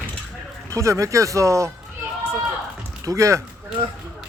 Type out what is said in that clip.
푸제 몇 개 했어? 두 개.